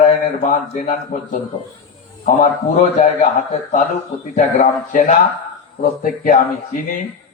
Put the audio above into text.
নারায়ণের বাঁধ ডেনান পর্যন্ত আমার পুরো জায়গা হাতের তালু, প্রতিটা গ্রাম চেনা, প্রত্যেককে আমি চিনি।